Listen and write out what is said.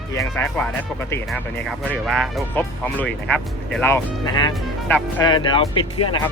เอียงซ้ายขวาได้ปกตินะครับตัวนี้ครับก็ถือว่าระบบครบพร้อมลุยนะครับ เดี๋ยวเรานะฮะดับเดี๋ยวเราปิดเครื่องนะครับ